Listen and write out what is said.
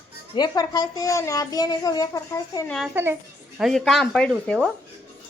Wafer ખાય છે અને આ બેને જો વેફર ખાય છે ને આ છે ને હજી કામ પડ્યું છે હો.